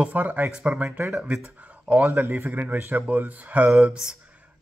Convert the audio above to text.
So far, I experimented with all the leafy green vegetables, herbs.